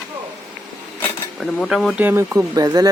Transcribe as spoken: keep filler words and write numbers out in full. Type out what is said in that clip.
মানে মোটামুটি আমি খুব ভেজালে।